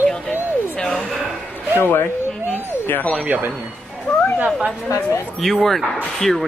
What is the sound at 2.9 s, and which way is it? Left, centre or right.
Speech, left.